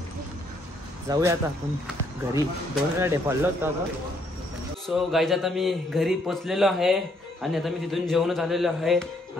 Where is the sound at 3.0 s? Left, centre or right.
Centre.